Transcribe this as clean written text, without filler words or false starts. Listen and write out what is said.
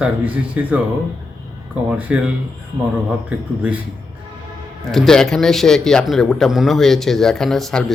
সার্ভিসের চেয়ে তো কমার্শিয়াল মনোভাবটা একটু বেশি। কিন্তু এখানে এসে কি আপনার ওটা মনে হয়েছে যে এখানে সার্ভিস?